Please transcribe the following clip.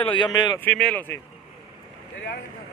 یا میل، فیمیل ہوسی؟